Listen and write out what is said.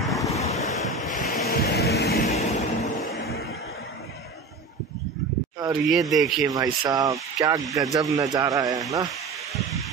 और ये देखिए भाई साहब, क्या गजब नज़ारा है ना।